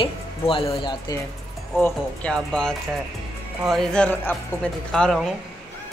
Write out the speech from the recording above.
Boil हो जाते हैं। ओहो क्या बात है। और इधर आपको मैं दिखा रहा हूँ।